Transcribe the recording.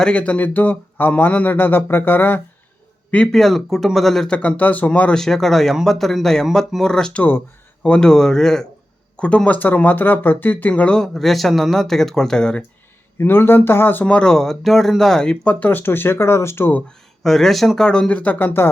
ಜಾರಿಗೆ ತಂದಿದ್ದು, ಆ ಮಾನದಂಡದ ಪ್ರಕಾರ BPL ಕುಟುಂಬದಲ್ಲಿರ್ತಕ್ಕಂಥ ಸುಮಾರು 80% ರಿಂದ 83ರಷ್ಟು ಒಂದು ಕುಟುಂಬಸ್ಥರು ಮಾತ್ರ ಪ್ರತಿ ತಿಂಗಳು ರೇಷನ್ನನ್ನು ತೆಗೆದುಕೊಳ್ತಾ ಇದ್ದಾರೆ. ಇನ್ನು ಉಳಿದಂತಹ ಸುಮಾರು 17ರಿಂದ 20ರಷ್ಟು ಶೇಕಡರಷ್ಟು ರೇಷನ್ ಕಾರ್ಡ್ ಹೊಂದಿರತಕ್ಕಂಥ.